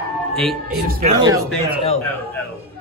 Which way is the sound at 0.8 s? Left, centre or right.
Right.